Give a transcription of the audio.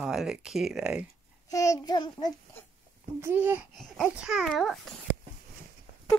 Oh, I look cute though. A couch.